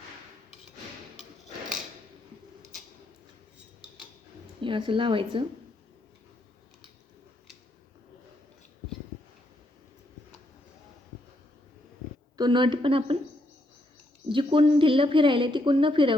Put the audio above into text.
हे असं लावायचं. तो नट पण आपण जिकून ढिल्लं फिरायला तिकून न फिरव.